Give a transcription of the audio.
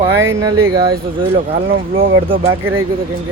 Finally guys, તો જોઈ લો, કાલનો બ્લોગ અડધો બાકી રહી ગયો હતો, કેમ કે.